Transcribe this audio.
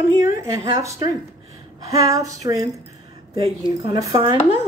I'm hearing, and have strength. Have strength that you're going to find love.